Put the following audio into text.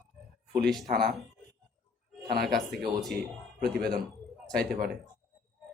Police থানার কাছ থেকে ওসি প্রতিবেদন চাইতে পারে।